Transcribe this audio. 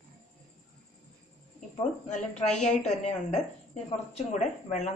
ഇപ്പോൾ നല്ല ഡ്രൈ ആയിട്ട് തന്നെ ഉണ്ട്. ഇതിന് കുറച്ചും കൂടെ വെള്ളം.